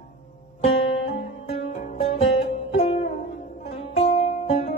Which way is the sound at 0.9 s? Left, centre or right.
Left.